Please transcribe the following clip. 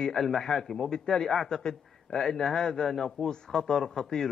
المحاكم. وبالتالي أعتقد أن هذا ناقوس خطر خطير.